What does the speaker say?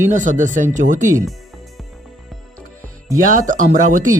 3 सदस्यांचे होतील. यात अमरावती.